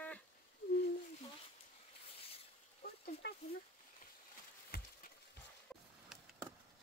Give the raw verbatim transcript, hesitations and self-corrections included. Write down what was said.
Ôi, chúng ta thế nào?